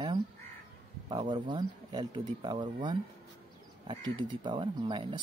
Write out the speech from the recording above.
M power 1 L to the power 1 uh T to the power minus।